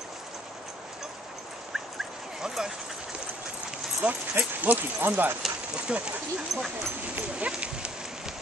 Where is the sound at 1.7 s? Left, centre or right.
Centre.